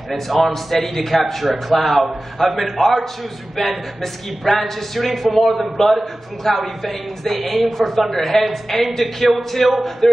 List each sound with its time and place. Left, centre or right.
0.1 s a woman's voice: centre